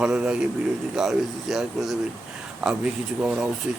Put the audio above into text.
ভালো লাগে ভিডিওটিকে আরও বেশি শেয়ার করে দেবেন। আপনি কিছু কমেন্ট অবশ্যই।